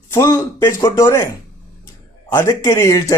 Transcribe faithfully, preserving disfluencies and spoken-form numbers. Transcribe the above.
Full page ಕೊಟ್ಟವ್ರೆ. ಅದಕ್ಕೆ ರೀ ಹೇಳ್ತಾ.